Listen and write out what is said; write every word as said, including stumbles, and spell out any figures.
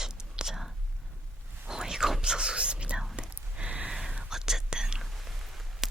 진짜 어이가 없어서 웃음이 나오네. 어쨌든.